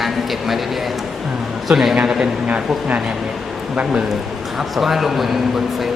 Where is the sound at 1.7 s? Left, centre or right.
Centre.